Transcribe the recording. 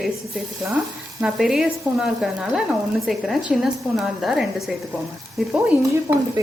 Paste சேர்த்துக்கலாம். நான் பெரிய ஸ்பூனாக இருக்கிறதுனால நான் 1 சேர்க்குறேன். சின்ன ஸ்பூனாக இருந்தால் 2 சேர்த்துக்கோங்க. இப்போது இஞ்சி பூண்டு